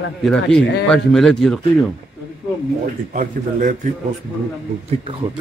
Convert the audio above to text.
Ηρακλή, υπάρχει μελέτη για το κτίριο; Υπάρχει μελέτη ως boutique hotel.